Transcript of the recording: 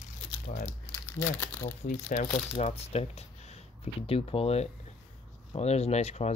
But yeah, hopefully Stamkos is not sticked. If we could do pull it. Oh, there's a nice Crosby.